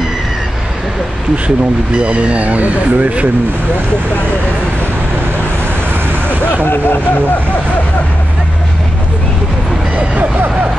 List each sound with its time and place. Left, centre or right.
2.0 s speech: right
6.4 s speech: left